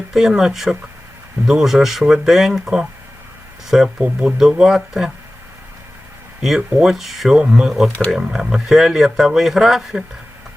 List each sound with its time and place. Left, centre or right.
0.1 s speech: centre
6.6 s speech: centre